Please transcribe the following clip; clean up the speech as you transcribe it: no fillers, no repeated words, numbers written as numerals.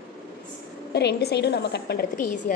இப்போ ரெண்டு சைடும் நம்ம கட் பண்ணுறதுக்கு ஈஸியாக.